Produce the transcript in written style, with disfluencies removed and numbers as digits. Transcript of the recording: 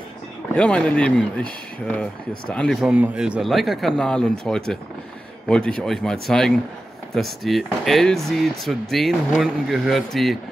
Ja, meine Lieben, hier ist der Andi vom Elsa Laika Kanal und heute wollte ich euch mal zeigen, dass die Elsi zu den Hunden gehört, die